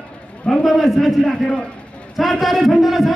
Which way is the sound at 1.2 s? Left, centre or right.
Centre.